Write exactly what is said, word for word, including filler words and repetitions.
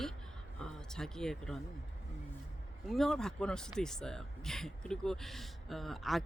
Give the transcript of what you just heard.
어, 자기의 그런 음, 운명을 바꿔놓을 수도 있어요. 그게. 그리고 어, 악.